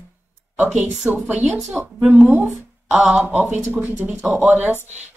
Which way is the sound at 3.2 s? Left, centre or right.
Right.